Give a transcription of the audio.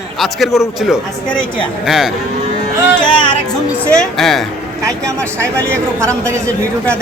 আজকের গরু ছিল? আজকের এইটা। হ্যাঁ। তিনটা আরেকজন নিছে। হ্যাঁ। কালকে আমার সাহেব আলী এগ্রো ফার্ম থেকে যে ভিডিওটা।